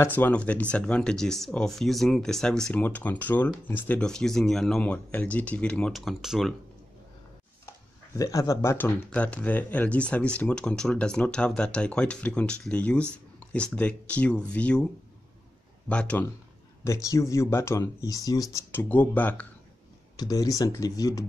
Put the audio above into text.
That's one of the disadvantages of using the service remote control instead of using your normal LG TV remote control. The other button that the LG service remote control does not have that I quite frequently use is the QView button. The QView button is used to go back to the recently viewed